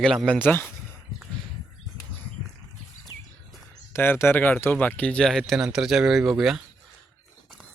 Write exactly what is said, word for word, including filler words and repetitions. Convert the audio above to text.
लागेल आंब्यांचा. तयार तयार काढतो, बाकी जे आहेत ते नंतरच्या वेळी बघूया.